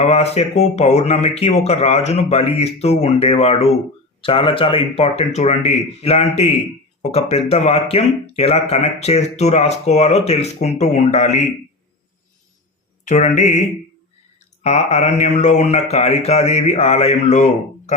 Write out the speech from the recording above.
అమావాస్యకు పౌర్ణమికి ఒక రాజును బలి ఇస్తూ ఉండేవాడు. చాలా చాలా ఇంపార్టెంట్ చూడండి. ఇలాంటి ఒక పెద్ద వాక్యం ఎలా కనెక్ట్ చేస్తూ రాసుకోవాలో తెలుసుకుంటూ ఉండాలి. చూడండి, ఆ అరణ్యంలో ఉన్న కాళికాదేవి ఆలయంలో.